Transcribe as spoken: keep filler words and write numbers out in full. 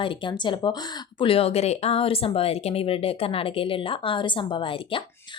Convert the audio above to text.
ആയിരിക്കാം, ചിലപ്പോൾ പുളിയോഗരെ ആ ഒരു സംഭവമായിരിക്കാം, ഇവരുടെ കർണാടകയിലുള്ള ആ ഒരു സംഭവമായിരിക്കാം.